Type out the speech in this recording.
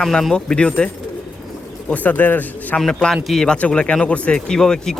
সামনে আনবো ভিডিওতে। ওস্তাদের সামনে প্ল্যান কি, বাচ্চাগুলো কেন করছে, কিভাবে কি।